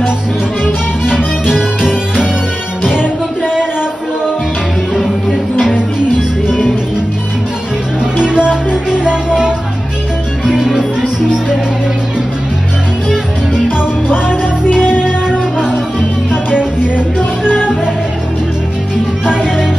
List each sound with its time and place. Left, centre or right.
1.4 s music: centre
4.9 s music: centre
5.8 s music: right
8.0 s music: right
14.7 s music: left
15.0 s music: right
19.2 s music: right